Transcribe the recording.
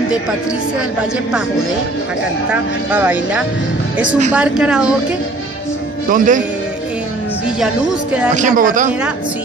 De Patricia del Valle pa' joder, pa' cantar, pa' bailar. Es un bar karaoke. ¿Dónde? En Villaluz, queda ¿Aquí en Bogotá? Carrera, sí.